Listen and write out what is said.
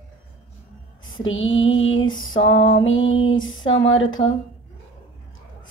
Shri Swami Samarth.